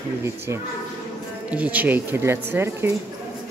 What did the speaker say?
Видите, ячейки для церкви.